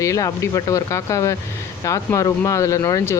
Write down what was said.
அப்படிப்பட்ட ஒரு காக்காவை ஆத்மா ரூபமாக அதில் நுழைஞ்சு.